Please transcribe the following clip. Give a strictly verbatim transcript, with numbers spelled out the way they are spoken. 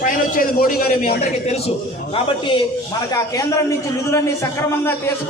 పైన వచ్చేది మోడీ గారే, మీ అందరికీ తెలుసు. కాబట్టి మనకు ఆ కేంద్రం నుంచి నిధులన్నీ సక్రమంగా తీసుకు.